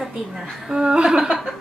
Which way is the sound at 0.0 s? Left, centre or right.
Centre.